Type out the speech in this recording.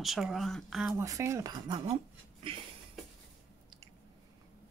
Not sure how I feel about that one.